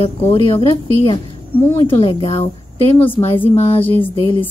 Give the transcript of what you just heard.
Coreografia, muito legal. Temos mais imagens deles.